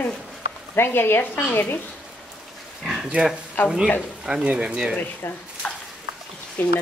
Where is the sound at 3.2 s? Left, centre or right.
Right.